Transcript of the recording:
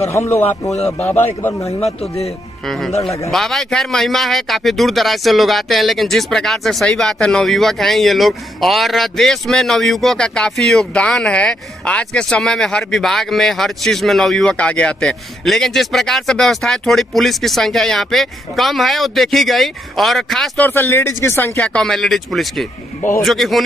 और हम लोग वहाँ पे बाबा एक बार महिमा तो दे अंदर लगा। बाबा की खैर महिमा है, काफी दूर दराज से लोग आते हैं, लेकिन जिस प्रकार से सही बात है नवयुवक हैं ये लोग, और देश में नवयुवकों का काफी योगदान है। आज के समय में हर विभाग में हर चीज में नवयुवक आगे आते हैं, लेकिन जिस प्रकार से व्यवस्थाएं, थोड़ी पुलिस की संख्या यहाँ पे कम है वो देखी गई, और खास तौर से लेडीज की संख्या कम है, लेडीज पुलिस की, जो कि होनी।